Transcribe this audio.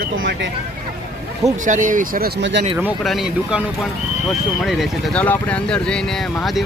બાળકો માટે ખૂબ સારી એવી સરસ મજાની રમકડાની દુકાનો પણ વસ્તુ મળી રહેશે. તો ચાલો આપણે અંદર જઈને મહાદેવ.